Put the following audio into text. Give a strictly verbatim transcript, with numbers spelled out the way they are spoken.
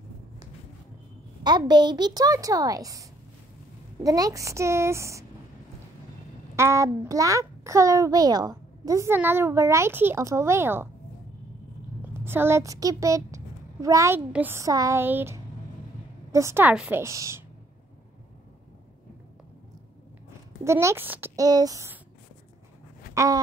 A baby tortoise. The next is a black color whale. This is another variety of a whale. So let's keep it right beside the starfish. The next is a